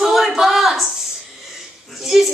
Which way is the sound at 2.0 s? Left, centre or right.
Centre.